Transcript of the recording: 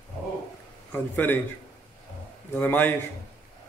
Ela é diferente. Ela é mais.